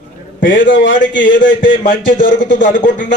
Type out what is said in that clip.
పేదవాడికి ఏదైతే మంచి జరుగుతుంది అనుకుంటున్నా.